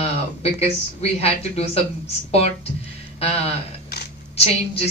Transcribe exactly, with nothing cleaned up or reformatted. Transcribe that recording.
Because we had to do some spot changes.